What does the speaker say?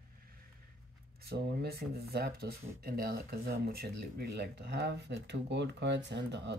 So we're missing the Zapdos and the Alakazam, which I'd really like to have. The two gold cards and the